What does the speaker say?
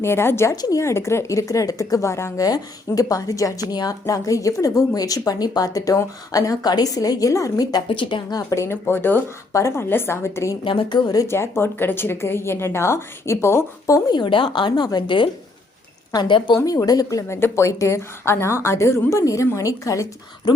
நேராக ஜார்ஜினியா இருக்கிற இடத்துக்கு வராங்க. இங்கே பாரு ஜார்ஜினியா, நாங்கள் எவ்வளவோ முயற்சி பண்ணி பார்த்துட்டோம், ஆனால் கடைசியில் எல்லாருமே தப்பிச்சிட்டாங்க அப்படின்னு போதும். பரவாயில்ல சாவித்ரி, நமக்கு ஒரு ஜாக்பாட் கிடைச்சிருக்கு. என்னன்னா இப்போ பொம்மையோட ஆன்மா வந்து அந்த பொம்மை உடலுக்குள்ள வந்து போயிட்டு, ஆனால் அது ரொம்ப நேரமானி கழிச்சு.